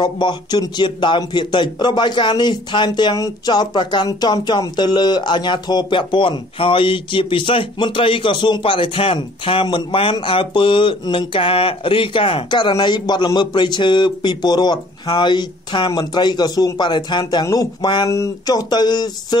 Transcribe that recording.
របស់ជនជាតិដើមភាគតិច។ របាយការណ៍នេះថែមទាំងចោទប្រកាន់ចំៗទៅលើអាជ្ញាធរពាក់ព័ន្ធ ហើយជាពិសេសមន្ត្រីក្រសួងបរិស្ថានថាមិនបានអើពើនឹងការរាយការណ៍ករណីបទល្មើសព្រៃឈើពីពលរដ្ឋ ហើយថាមន្ត្រីក្រសួងបរិស្ថានទាំងនោះបានចុះទៅស៊ើ